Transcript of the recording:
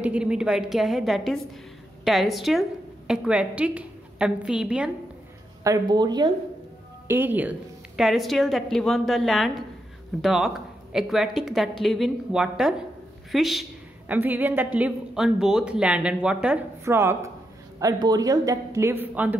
Category में divide किया है, that is terrestrial, aquatic, amphibian, arboreal, aerial. Terrestrial that live on the land, dog; aquatic that live in water, fish; amphibian that live on both land and water, frog; arboreal that live on the